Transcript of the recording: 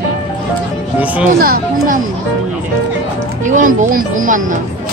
무슨? 호남 무순이래. 이거는 먹으면 못 만나.